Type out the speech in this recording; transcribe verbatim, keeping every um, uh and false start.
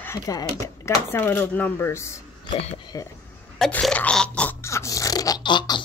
I got, got some of those numbers.